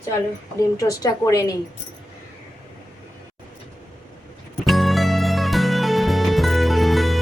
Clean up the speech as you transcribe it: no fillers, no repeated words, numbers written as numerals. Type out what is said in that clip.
চলো ডিম টোস্টটা করে নিই।